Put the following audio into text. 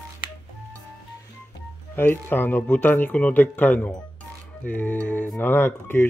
はい、豚肉のでっかいの、790。